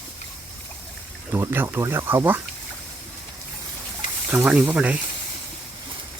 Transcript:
โดดแล้วโดดแล้วเขาบ่ จังหวะนี้บ่ปานใด